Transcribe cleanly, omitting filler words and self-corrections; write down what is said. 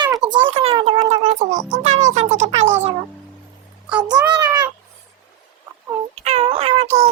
আমাকে জেলখানার মধ্যে বন্ধ করে দেবে, কিন্তু আমি এখান থেকে পালিয়ে যাব। এই গেমের আমাকে।